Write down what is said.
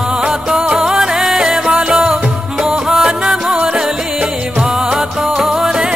વાતો રે વાલો મોહન મોરલી વાતો રે.